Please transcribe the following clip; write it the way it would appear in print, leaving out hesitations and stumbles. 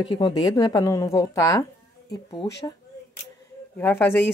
Aqui com o dedo, né, pra não voltar. E puxa. E vai fazer isso.